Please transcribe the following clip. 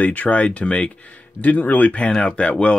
They tried to make didn't really pan out that well.